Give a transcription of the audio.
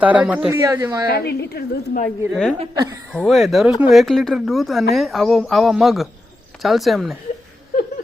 તારા માટે. લઈ આવજે મારા. ખાલી લીટર દૂધ માંગી. હે, હોય દરરોજનું 1 લીટર દૂધ અને આવા મગ ચાલશે અમને.